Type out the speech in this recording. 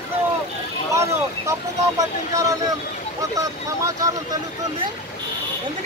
వారు తప్పుగా పట్టించారని కొంత సమాచారం తెలుస్తుంది.